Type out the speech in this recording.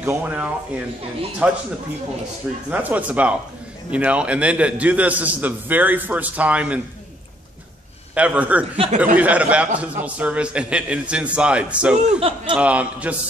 Going out and touching the people in the streets. And that's what it's about, you know. And then to do this, this is the very first time in ever that we've had a baptismal service, and it's inside. So just